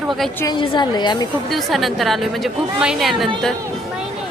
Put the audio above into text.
सर्व काही चेंज झालंय. आम्ही खूप दिवसानंतर आलोय, म्हणजे खूप महिन्यानंतर.